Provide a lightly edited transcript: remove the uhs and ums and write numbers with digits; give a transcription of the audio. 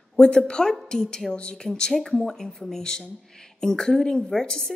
With the part details, you can check more information, including vertices.